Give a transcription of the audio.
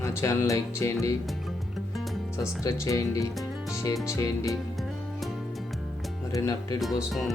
నా channel like చేయండి, subscribe చేయండి, షేర్ చేయండి. మరిన్ని అప్డేట్ కోసం.